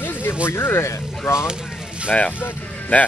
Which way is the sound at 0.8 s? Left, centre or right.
Left.